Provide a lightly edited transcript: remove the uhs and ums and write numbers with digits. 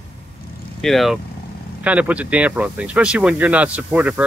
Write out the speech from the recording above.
You know, kind of puts a damper on things, especially when you're not supportive for